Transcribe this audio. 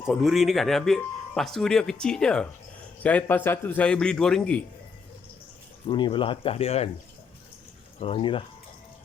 Pokok duri ni kan, dia ambil pasu dia kecil je. Saya pas satu saya beli RM2. Ini belah atas dia kan. Ha, inilah.